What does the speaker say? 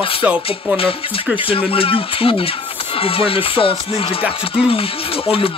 Myself up on the subscription on the YouTube. The Renaissance Ninja got you glued on the.